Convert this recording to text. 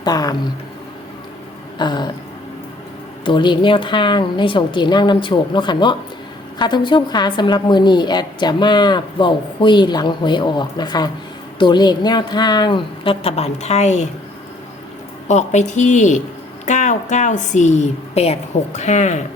ตาม ตัวเลขแนวทางในช่องเจนางนำโชคเนาะค่ะเนาะ ค่ะท่านผู้ชมคะสำหรับมือนี้แอดจะมาเว้าคุยหลังหวยออกนะคะ ตัวเลขแนวทางรัฐบาลไทย ออกไปที่ 994865